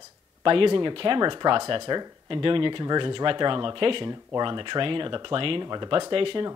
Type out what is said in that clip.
By using your camera's processor and doing your conversions right there on location, or on the train, or the plane, or the bus station,